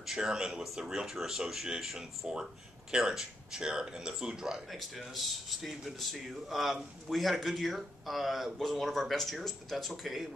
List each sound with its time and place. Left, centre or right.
0.0 s speech: centre
4.7 s speech: centre